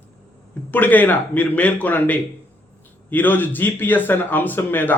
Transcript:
ఇప్పటికైనా మీరు మేల్కొనండి. ఈరోజు జీపీఎస్ అనే అంశం మీద.